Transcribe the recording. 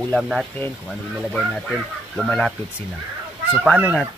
Ulam natin, kung ano nilagay natin, lumalapit sila. So paano